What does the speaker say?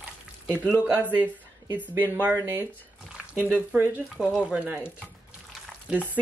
It look as if it's been marinated in the fridge for overnight. The